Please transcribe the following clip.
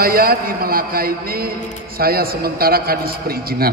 Saya di Melaka ini, saya sementara Kadis Perizinan.